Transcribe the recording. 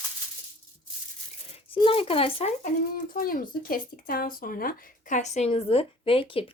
Şimdi arkadaşlar, alüminyum folyomuzu kestikten sonra kaşlarınızı ve kirpik